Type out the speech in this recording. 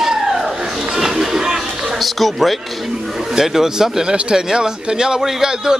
School break. They're doing something. There's Taniela. Taniela, what are you guys doing?